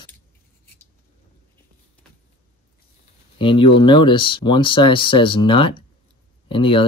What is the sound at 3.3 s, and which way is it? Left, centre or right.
Speech, centre.